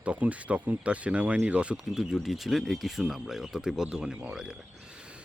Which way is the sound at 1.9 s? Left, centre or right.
Centre.